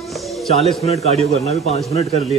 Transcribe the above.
40 minute cardio करना भी 5 minute कर लिया।